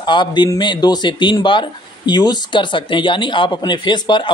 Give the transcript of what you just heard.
आप दिन में 2 से 3 बार यूज़ कर सकते हैं, यानी आप अपने फेस पर।